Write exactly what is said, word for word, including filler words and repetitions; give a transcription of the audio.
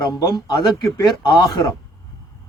ஆரம்பம், அதற்கு பேர் ஆகிரம்.